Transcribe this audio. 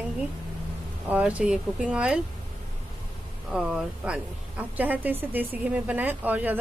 और चाहिए cooking oil और पानी। आप चाहें तो इसे देसी घी में बनाएं और ज़्यादा।